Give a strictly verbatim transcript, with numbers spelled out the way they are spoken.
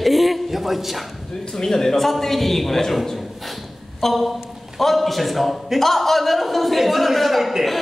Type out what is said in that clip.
えやばいじゃん。ちょっとみんなで選ぶ。触ってみていい？これ。もちろんもちろん。あ、あ、一緒ですか？あ、あ、なるほどね。ずるいずるいって。